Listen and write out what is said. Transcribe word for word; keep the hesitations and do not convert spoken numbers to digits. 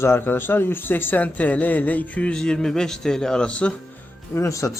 Arkadaşlar, yüz seksen T L ile iki yüz yirmi beş T L arası ürün satışı.